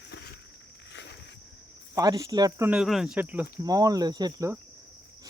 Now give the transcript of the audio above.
ఫారెస్ట్లో ఎట్లున్నాయి చూడండి చెట్లు, మామూలు లేవు చెట్లు.